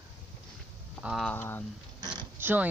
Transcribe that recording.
Showing.